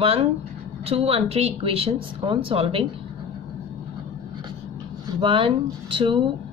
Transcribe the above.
1, 2 and 3 equations on solving. 1, 2